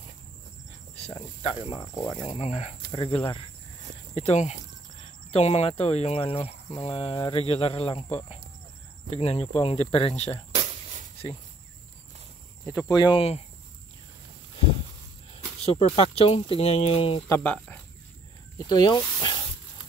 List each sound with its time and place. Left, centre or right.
0.9 s speech: left
10.5 s a sound: right
12.6 s speech: centre
15.3 s speech: left
17.3 s speech: centre